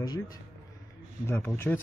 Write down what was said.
Жить. Да, получается.